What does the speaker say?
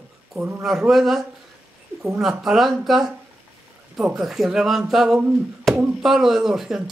Con una rueda, con unas palancas, porque es que levantaba un palo de 200.